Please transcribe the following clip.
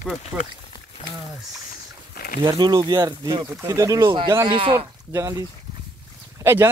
Biar dulu, biar di situ dulu. Jangan di shoot, jangan di. Jangan.